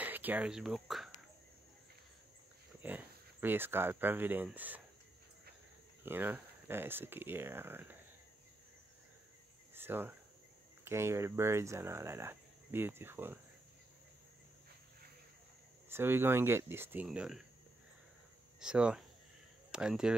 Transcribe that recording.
Carisbrook. Yeah, place called Providence. You know, nice look here, man. So, can hear the birds and all of that. Beautiful. So we're going to get this thing done. So, until